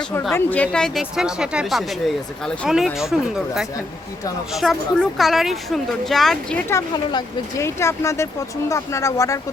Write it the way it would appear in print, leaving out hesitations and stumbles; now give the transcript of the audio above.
করবেন, যেটাই দেখছেন সেটাই পাবেন। অনেক সুন্দর দেখেন, সবগুলো কালারই সুন্দর। যার যেটা ভালো লাগবে, যেইটা আপনাদের পছন্দ আপনারা অর্ডার।